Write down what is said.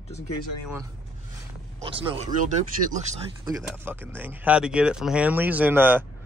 Just in case anyone wants to know what real dope shit looks like. Look at that fucking thing. Had to get it from Hanley's in